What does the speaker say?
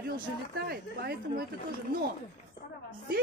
Орел же летает, поэтому это тоже. Но здесь.